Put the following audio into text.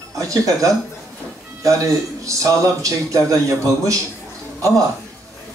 Hakikaten yani sağlam çeliklerden yapılmış ama.